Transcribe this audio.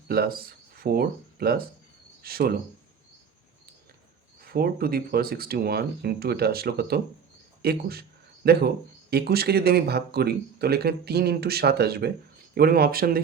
Plus 4 plus 16, 4 to the power 61 into এটা আসলো কত? 21। দেখো, 21কে যদি আমি ভাগ করি, তাহলে এখানে 3 ইন্টু 7 আসবে। এবার আমি অপশান দেখি।